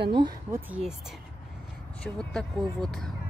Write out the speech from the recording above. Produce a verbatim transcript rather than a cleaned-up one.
Ну, вот есть. Еще вот такой вот.